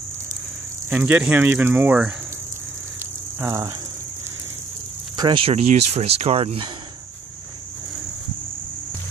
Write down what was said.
And get him even more pressure to use for his garden.